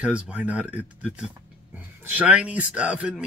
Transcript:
Because why not? It's shiny stuff in me.